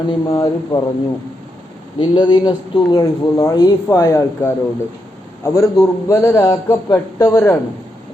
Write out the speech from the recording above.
റാണിമാർ പറഞ്ഞു, ലില്ലദീനസ്തുളിഫു, ലഈഫായ ആൾക്കാരോട്, അവർ ദുർബലരാക്കപ്പെട്ടവരാണ്.